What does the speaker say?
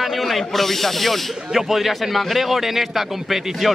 Ni una improvisación. Yo podría ser McGregor en esta competición.